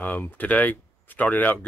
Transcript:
Today started out